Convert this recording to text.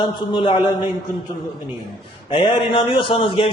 Entumul a'levne in kuntum mu'minin. Eğer inanıyorsanız.